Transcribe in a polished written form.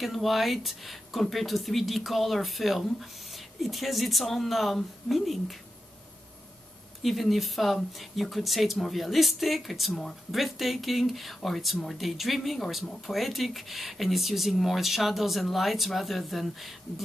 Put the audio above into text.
And white compared to 3D color film, it has its own meaning. Even if you could say it's more realistic, it's more breathtaking, or it's more daydreaming, or it's more poetic, and it's using more shadows and lights rather than